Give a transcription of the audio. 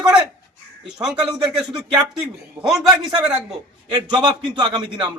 করে এই সংখ্যালঘুদেরকে শুধু captive vote bank হিসাবে রাখবো, এর জবাব কিন্তু আগামী দিনে আমরা।